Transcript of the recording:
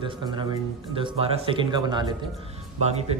10-15 minute 10-12 second का बना लेते हैं, बाकी फिर।